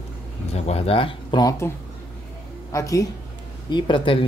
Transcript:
Vamos aguardar. Pronto. Aqui, ir para a tela.